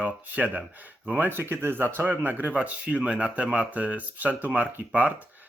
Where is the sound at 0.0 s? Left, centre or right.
Right.